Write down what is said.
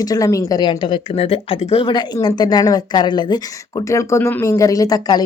മീൻ കറിയാണ് കേട്ടോ വെക്കുന്നത്. അധികം ഇവിടെ ഇങ്ങനെ തന്നെയാണ് വെക്കാറുള്ളത്. കുട്ടികൾക്കൊന്നും മീൻ കറിയിൽ തക്കാളി.